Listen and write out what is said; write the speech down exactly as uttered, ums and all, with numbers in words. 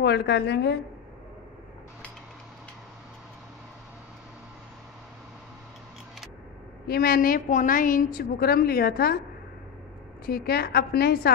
Fold कर लेंगे। ये मैंने पौना इंच बुकरम लिया था, ठीक है, अपने हिसाब।